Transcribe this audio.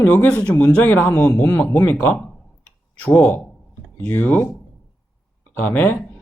여기에서 지금 문장이라 하면 뭡니까? 주어, you, 그 다음에